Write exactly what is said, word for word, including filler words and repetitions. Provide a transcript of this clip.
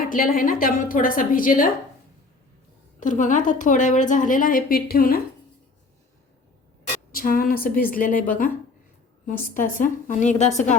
घातलेला आहे ना, त्यामुळे थोडासा भिजेल. तर बघा, आता थोडा वेळ झालेला आहे पीठ ठेवून, छान असं भिजलेलं आहे बघा, मस्त असं. आणि एकदा असं गा.